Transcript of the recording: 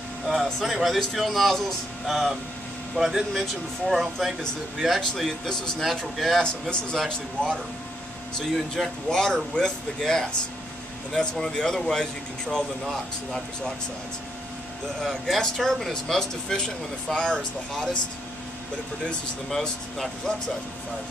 So anyway, these fuel nozzles, what I didn't mention before, I don't think, is that this is natural gas and this is actually water. So you inject water with the gas. And that's one of the other ways you control the NOx, the nitrous oxides. The gas turbine is most efficient when the fire is the hottest, but it produces the most nitrous oxides when the fire is